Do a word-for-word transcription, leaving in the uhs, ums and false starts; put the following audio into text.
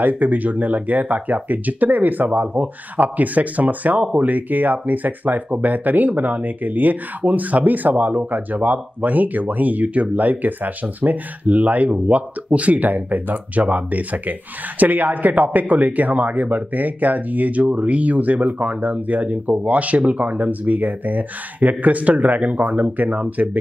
Live पे भी जुड़ने लग गया है, ताकि आपके जितने भी सवाल हों आपकी सेक्स समस्याओं को लेके, अपनी सेक्स लाइफ को बेहतरीन बनाने के लिए, उन सभी सवालों का जवाब वहीं के वहीं यूट्यूब लाइव के सेशंस में लाइव वक्त उसी टाइम पे जवाब दे सकें। चलिए आज के टॉपिक को लेके हम आगे बढ़ते हैं। क्या ये जो रीयूजेबल कॉन्डम्स या जिनको वॉशेबल कॉन्डम्स भी कहते हैं या crystal dragon condom के नाम से।